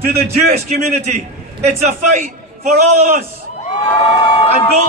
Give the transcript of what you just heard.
To the Jewish community. It's a fight for all of us. And don't